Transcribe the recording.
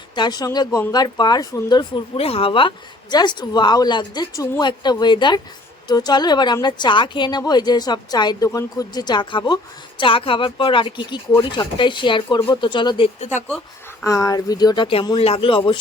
তার সঙ্গে গঙ্গার পাড়, সুন্দর ফুরফুরে হাওয়া, জাস্ট ওয়াও লাগছে, চুমু একটা ওয়েদার। তো চলো এবার আমরা চা খেয়ে নেবো। এই যে সব চায়ের দোকান খুঁজছে, চা খাবো। চা খাবার পর আর কি কি করি সবটাই শেয়ার করব। তো চলো দেখতে থাকো, আর ভিডিওটা কেমন লাগলো অবশ্যই।